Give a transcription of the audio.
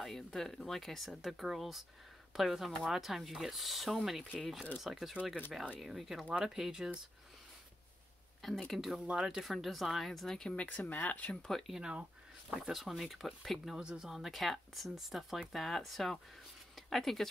Like I said, the girls play with them. A lot of times you get so many pages, like it's really good value. You get a lot of pages and they can do a lot of different designs, and they can mix and match and put, you know, like this one, you could put pig noses on the cats and stuff like that. So I think it's